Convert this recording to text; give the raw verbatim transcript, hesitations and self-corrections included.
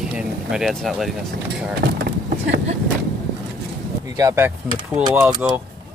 And my dad's not letting us in the car. We got back from the pool a while ago.